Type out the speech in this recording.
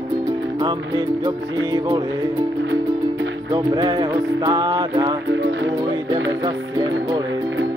A my dobří voli z dobrého stáda půjdeme zas jen volit.